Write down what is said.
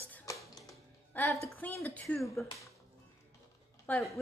I have to clean the tube by